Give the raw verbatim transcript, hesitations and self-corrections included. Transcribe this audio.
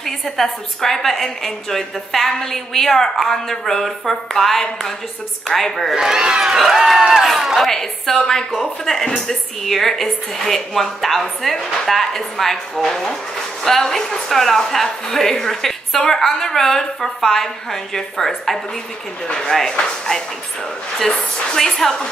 Please hit that subscribe button and join the family. We are on the road for five hundred subscribers. Okay, so my goal for the end of this year is to hit one thousand. That is my goal. But we can start off halfway, right? So we're on the road for five hundred first. I believe we can do it, right? I think so. Just please help.